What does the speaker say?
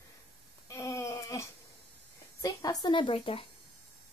See, that's the nib right there.